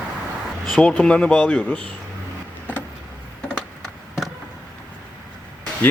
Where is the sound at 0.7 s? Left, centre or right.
Centre.